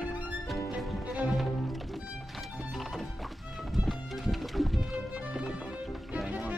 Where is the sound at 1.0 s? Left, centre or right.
Right.